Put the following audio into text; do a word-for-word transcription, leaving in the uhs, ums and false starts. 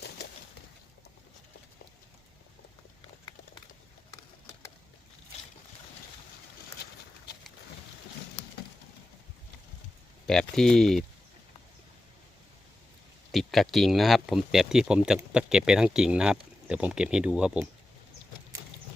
แบบที่ ติดกับกิ่งนะครับ ผมแบบที่ผมจะเก็บไปทั้งกิ่งนะครับ เดี๋ยวผมเก็บให้ดูครับผม